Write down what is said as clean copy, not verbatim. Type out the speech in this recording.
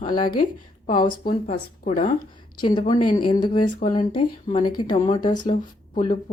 అలాగే పావు స్పూన్ పసుపు కూడా. చింతపండు ఎందుకు వేసుకోవాలంటే మనకి టమాటోస్లో పులుపు.